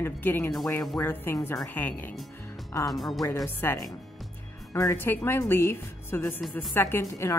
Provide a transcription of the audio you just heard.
Of getting in the way of where things are hanging or where they're setting. I'm going to take my leaf, so this is the second in our